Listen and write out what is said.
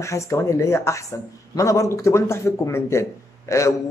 حاسس كمان اللي هي أحسن. ما أنا برضو اكتبوا لنا تحت في الكومنتات.